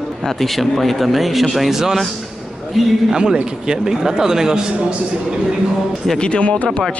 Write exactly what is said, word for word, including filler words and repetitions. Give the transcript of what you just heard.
Ah, tem champanhe também, champanhe zona. Ah, moleque, aqui é bem tratado o negócio. E aqui tem uma outra parte.